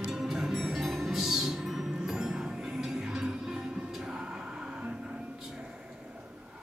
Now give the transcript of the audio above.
Tal vez cada día, noche.